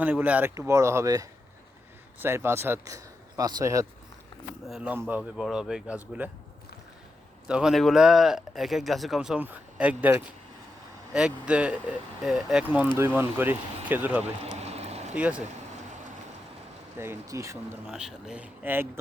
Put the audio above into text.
এগুলো আরেকটু বড় হবে, 4-5 হাত, 5-6 হাত লম্বা হবে, বড় হবে গাছগুলা। তখন এগুলা এক এক গাছে কমসে কম এক দেড় এক মন 2 মন করে খেজুর হবে, ঠিক আছে। দেখেন কি সুন্দর মাশাআল্লাহ, একদম।